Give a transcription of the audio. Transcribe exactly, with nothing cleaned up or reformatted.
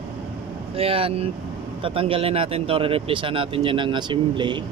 Ayan, tatanggalin natin to, re-replace natin yan ng assembly.